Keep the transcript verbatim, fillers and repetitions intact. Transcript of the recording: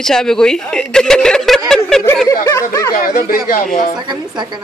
Escucha koy. Ito break up, ito break up, ito break up. Saca mi saca.